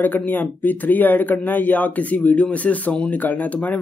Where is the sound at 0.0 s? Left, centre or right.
Left.